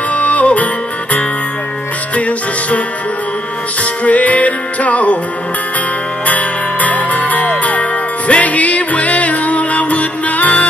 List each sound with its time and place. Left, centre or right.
0.1 s music: left
2.1 s music: left
4.0 s music: left
6.2 s music: left